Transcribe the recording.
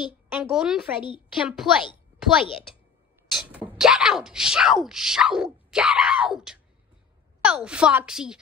And Golden Freddy can play it. Get out! Shoo! Shoo! Get out! Oh, Foxy.